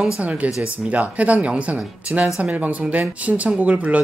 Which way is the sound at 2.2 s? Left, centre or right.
Centre.